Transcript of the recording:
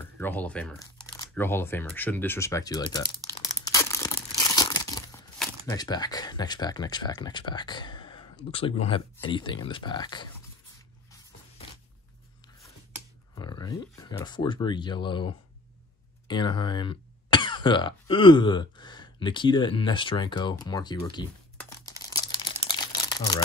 You're a Hall of Famer. You're a Hall of Famer. Shouldn't disrespect you like that. Next pack. Next pack. Next pack. Next pack. Looks like we don't have anything in this pack. All right. We got a Forsberg yellow. Anaheim. Nikita Nesterenko, marquee rookie. All right.